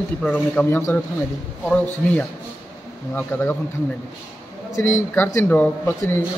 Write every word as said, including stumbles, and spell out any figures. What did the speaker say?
Tripura rokni kami amchaio thangnai di oro simiya alka jaga phano thangnai di chini guardian rok ba chini.